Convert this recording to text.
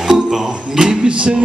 Give me.